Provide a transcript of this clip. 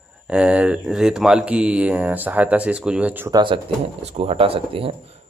रेतमाल की सहायता से इसको जो है छुटा सकते हैं, इसको हटा सकते हैं।